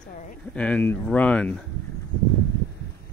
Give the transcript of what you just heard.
And run.